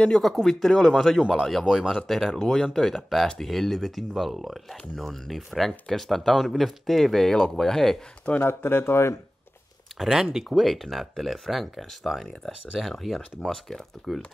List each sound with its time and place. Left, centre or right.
0.1 s speech: centre
1.7 s speech: centre
8.4 s speech: left
9.9 s speech: centre
10.5 s speech: centre
13.5 s speech: centre
14.1 s speech: centre